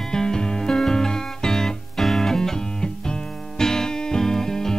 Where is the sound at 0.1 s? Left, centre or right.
Centre.